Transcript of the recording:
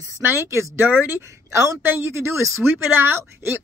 Stank, it's dirty. Only thing you can do is sweep it out. It